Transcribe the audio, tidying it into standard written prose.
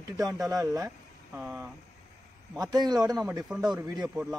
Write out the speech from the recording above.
விட்டுட்டான்ட்டாலாம் இல்லை, மற்றவங்களோட நம்ம டிஃப்ரெண்ட்டாக ஒரு வீடியோ போடலாம்.